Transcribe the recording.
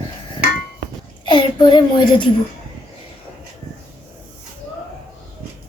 এরপরে ময়দা দিব।